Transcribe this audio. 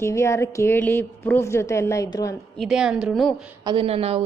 ಕಿವಿಯಾರೆ ಕೇಳಿ ಪ್ರೂಫ್ ಜೊತೆ ಎಲ್ಲ ಇದ್ದರು ಇದೆ ಅಂದ್ರೂ ಅದನ್ನು ನಾವು.